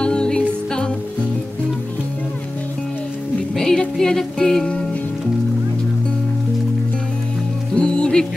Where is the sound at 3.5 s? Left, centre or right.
Centre.